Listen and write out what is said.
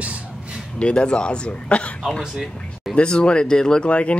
Dude, that's awesome. I want to see. This is what it did look like in